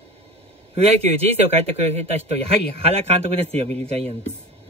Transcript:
プロ野球人生を変えてくれた人、やはり原監督ですよ、ミルジャイアンツ。